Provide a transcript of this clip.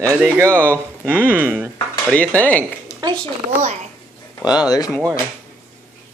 There they go. What do you think? There's more. Wow, there's more.